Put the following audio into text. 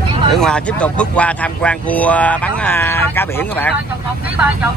Nguyễn Hòa tiếp tục bước qua tham quan khu bán cá biển các bạn.